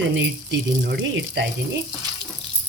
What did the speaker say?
ಇಡ್ತಿದ್ದೀನಿ ನೋಡಿ, ಇಡ್ತಾ ಇದ್ದೀನಿ.